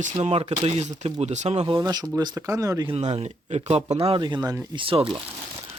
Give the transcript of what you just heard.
Іномарка, то їздити буде. Саме головне, щоб були стакани оригінальні, клапана оригінальні і сьодла.